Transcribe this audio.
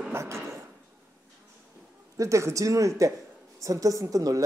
맞게 돼요. 그럴 때 그 질문일 때 선뜻선뜻 놀라.